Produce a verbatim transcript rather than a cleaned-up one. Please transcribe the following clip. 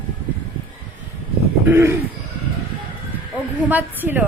ও ঘুমাচ্ছিল।